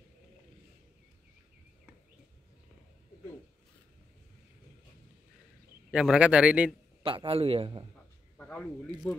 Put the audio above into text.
Yang berangkat hari ini Pak Kalu ya. Pak Kalu libur.